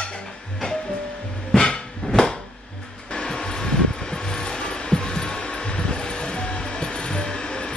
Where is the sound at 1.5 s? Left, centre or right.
Centre.